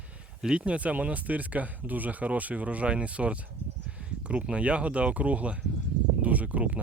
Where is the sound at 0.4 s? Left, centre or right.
Centre.